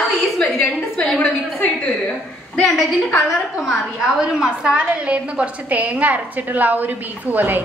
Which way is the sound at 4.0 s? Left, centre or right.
Centre.